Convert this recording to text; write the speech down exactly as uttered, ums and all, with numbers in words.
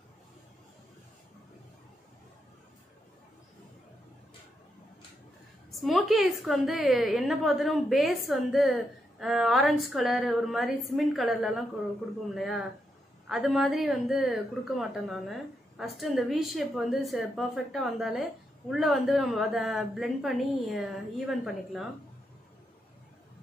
Smoky ஐஸ்க்கு வந்து என்ன பொறுத்தவரைக்கும் பேஸ் வந்து ஆரஞ்சு கலர், ஒரு மாதிரி சிமெண்ட் கலர்லலாம் கொடுப்போம் இல்லையா, அது மாதிரி வந்து கொடுக்க மாட்டேன் நான். ஃபஸ்ட்டு இந்த we shape வந்து பர்ஃபெக்டாக வந்தாலே உள்ளே வந்து நம்ம அதை பிளெண்ட் பண்ணி ஈவன் பண்ணிக்கலாம்.